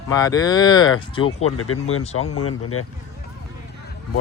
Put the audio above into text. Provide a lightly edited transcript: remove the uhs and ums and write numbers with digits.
มาเด้อ จุคนได้เป็นหมื่นสองหมื่นพุ้นเด้ บ่